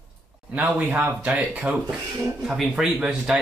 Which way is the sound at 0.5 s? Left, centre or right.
Right.